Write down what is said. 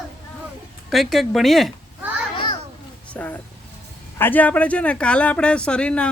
કંઈક કંઈક ભણીએ. સારું. આજે આપણે છે ને, કાલે આપણે શરીરના